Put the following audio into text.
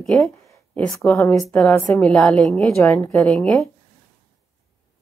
के इसको हम इस तरह से मिला लेंगे, जॉइंट करेंगे।